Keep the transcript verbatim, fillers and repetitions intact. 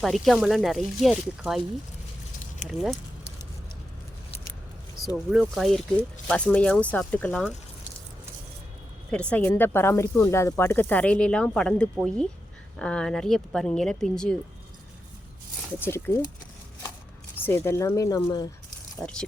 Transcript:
பறிக்காமலாம் நிறைய இருக்குது காய் பாருங்கள். ஸோ அவ்வளோ காய் இருக்குது. பசுமையாகவும் சாப்பிட்டுக்கலாம். பெருசாக எந்த பராமரிப்பும் இல்லை. அது பாட்டுக்கு தரையிலெல்லாம் படர்ந்து போய் நிறைய பாருங்க, இலை பிஞ்சு வச்சுருக்கு. ஸோ இதெல்லாமே நம்ம பறிச்சு.